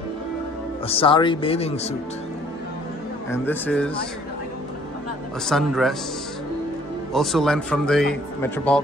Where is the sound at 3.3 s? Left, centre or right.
Centre.